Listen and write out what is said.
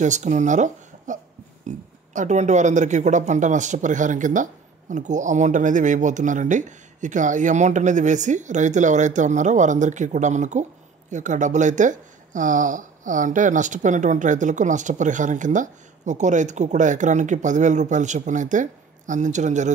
చేసుకుని ఉన్నారో అటువంటి వారందరికీ కూడా పంట నష్టపరిహారం కింద మనకు అమౌంట్ అనేది వేయబోతున్నారండి. ఇక ఈ అమౌంట్ అనేది వేసి రైతులు ఎవరైతే ఉన్నారో వారందరికీ కూడా మనకు ఈ యొక్క డబ్బులు అయితే అంటే నష్టపోయినటువంటి రైతులకు నష్టపరిహారం కింద ఒక్కో రైతుకు కూడా ఎకరానికి 10,000 రూపాయల చొప్పున అయితే అందించడం జరుగుతుంది.